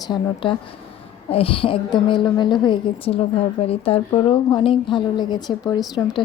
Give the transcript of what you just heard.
গোছানোটা একদম এলোমেলো হয়ে গেছিলো ঘর বাড়ি। তারপরেও অনেক ভালো লেগেছে, পরিশ্রমটা।